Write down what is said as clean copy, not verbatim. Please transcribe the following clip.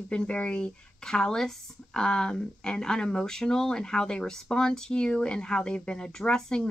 Been very callous and unemotional in how they respond to you and how they've been addressing.